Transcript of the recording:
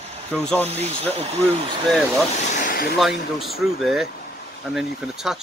Goes on these little grooves there, look. Your line goes through there, and then you can attach